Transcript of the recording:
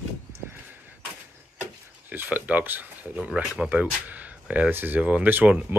Just for dogs, so I don't wreck my boot. Yeah, this is the other one. This one